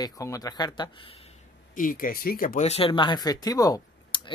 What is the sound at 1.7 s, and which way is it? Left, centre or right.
Speech, left.